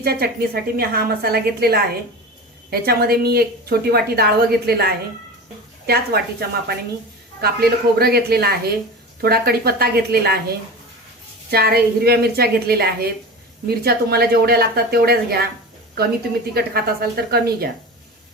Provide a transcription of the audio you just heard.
च्या चटणीसाठी मी हा मसाला घेतलेला आहे. ह्याच्यामध्ये मी एक छोटी वाटी डाळवं घेतलेलं आहे. त्याच वाटीच्या मापाने मी कापलेलं खोबरं घेतलेलं आहे, थोडा कढीपत्ता घेतलेला आहे, 4 हिरव्या मिरच्या घेतलेल्या आहेत. मिरच्या तुम्हाला जेवढ्या लागतात तेवढ्याच घ्या, कमी तुम्ही तिखट खात असाल तर कमी घ्या.